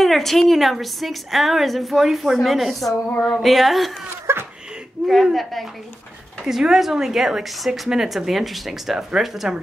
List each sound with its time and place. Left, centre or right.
0.0 s a woman's voice: centre
2.9 s a sound: centre
3.4 s a woman's voice: centre
4.3 s a sound: right
5.0 s a woman's voice: centre
6.4 s a woman's voice: centre